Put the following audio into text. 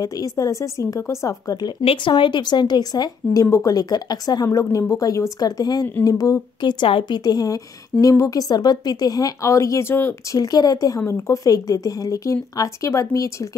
तो इस तरह से सिंक को साफ कर ले। नेक्स्ट हमारी tips and tricks है नींबू को लेकर। अक्सर हम लोग नींबू का यूज़ करते हैं, नींबू के चाय पीते हैं, नींबू के शरबत पीते हैं और ये जो छिलके रहते हैं हम उनको फेंक देते हैं। लेकिन आज के बाद में ये छिलके